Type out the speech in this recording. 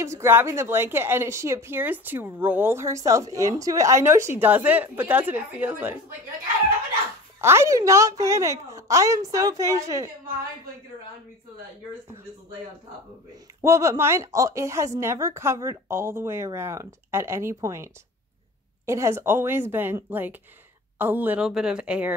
Keeps grabbing the blanket and she appears to roll herself into it. I know she doesn't, but that's what it feels like. You're like, I don't have enough. I do not panic. I am so patient. I'm trying to get my blanket around me so that yours can just lay on top of me. Well, but mine, it has never covered all the way around at any point. It has always been like a little bit of air.